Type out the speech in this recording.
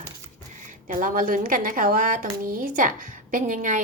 เดี๋ยวเรามาลุ้นกันนะคะว่าตรงนี้จะเป็นยังไง